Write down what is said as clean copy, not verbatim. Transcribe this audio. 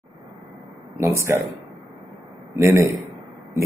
నమస్కారం. నేనే మీ